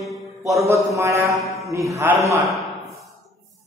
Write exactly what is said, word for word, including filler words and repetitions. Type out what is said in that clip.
પર્વતમાળાની હારમાળ.